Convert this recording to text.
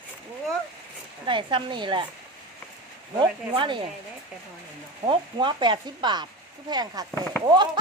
โอ้ ได้ซ้ำนี่แหละ หกหัวนี่ แต่พอหน่อย หกหัว80 บาทคือแพงคักแท้โอ้